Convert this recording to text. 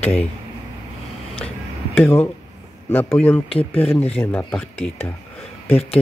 Ok. Però ma puoi anche perdere una partita, perché.